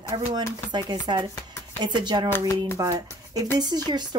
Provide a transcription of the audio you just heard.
Everyone, because like I said, it's a general reading, but if this is your story,